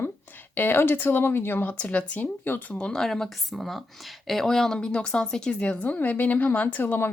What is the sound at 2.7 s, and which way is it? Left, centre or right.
Speech, centre.